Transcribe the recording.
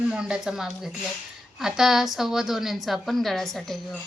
मोंड्याचं माप घेतलं. आता 2.25 इंच आपण गळ्यासाठी घेऊ.